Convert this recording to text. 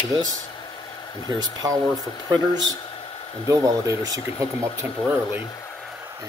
To this, and here's power for printers and bill validators, so you can hook them up temporarily.